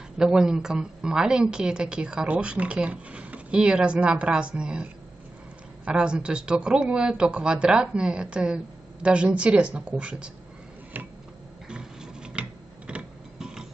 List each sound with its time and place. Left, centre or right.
0.2 s a woman's voice: centre
5.9 s a woman's voice: centre
11.7 s tick-tock: centre